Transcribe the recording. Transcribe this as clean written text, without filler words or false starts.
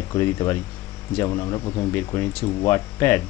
করে দিতে পারি। যেমন আমরা প্রথমে বের করে নিচ্ছি ওয়ার্ডপ্যাড।